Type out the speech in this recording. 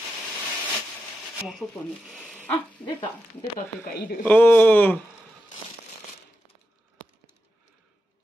もう外に。あ、出た。出たっていうか、いる。おー。